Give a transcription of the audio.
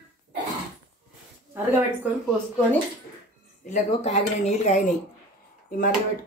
మరగబెట్టుకొని పోసుకొని ఇళ్ళకు కాగిన నీళ్ళు కాగినాయి. ఈ మరగబెట్టుకు.